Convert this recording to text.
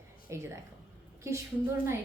এই যে দেখো কি সুন্দর না।